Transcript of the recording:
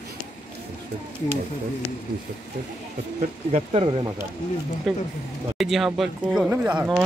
68, 69, 70, 71 हो रहे हैं। तो यहाँ पर को 9।